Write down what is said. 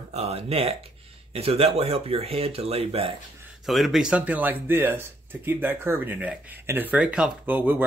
neck, and so that will help your head to lay back. So it'll be something like this to keep that curve in your neck. And it's very comfortable. We wear